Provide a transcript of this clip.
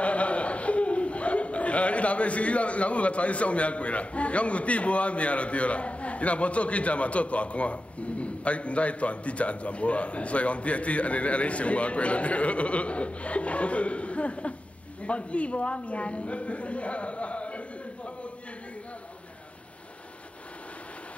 伊若欲死，伊若有共知上命过啦，讲有猪无仔命就对啦。伊若无做警察嘛，做大官。啊，毋知伊断猪食安全无啊？所以讲，猪按呢按呢生活过就对。哦，猪无仔命呢。